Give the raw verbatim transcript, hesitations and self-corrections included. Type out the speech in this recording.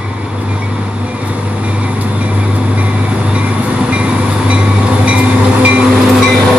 (no speech)